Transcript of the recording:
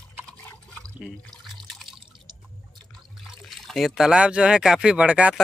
ये तालाब जो है काफी बड़का।